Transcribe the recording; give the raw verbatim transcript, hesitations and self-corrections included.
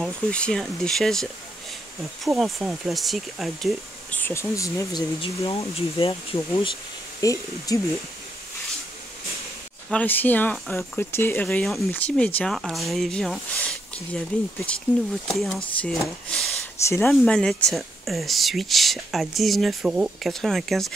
On retrouve ici, hein, des chaises pour enfants en plastique à deux soixante-dix-neuf. Vous avez du blanc, du vert, du rose et du bleu. Par ici, hein, côté rayon multimédia, alors j'avais vu, hein, qu'il y avait une petite nouveauté, hein, c'est euh, c'est la manette euh, Switch à dix-neuf euros quatre-vingt-quinze.